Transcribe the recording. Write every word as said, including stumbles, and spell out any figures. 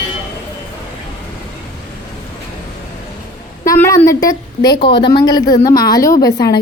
നമ്മൾ എന്നിട്ട് ദേ കോതമംഗലത്ത് നിന്ന് മാലൂർ ബസ്സാണ്.